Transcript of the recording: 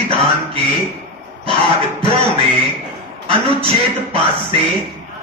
संविधान के भाग 2 में अनुच्छेद 5 से।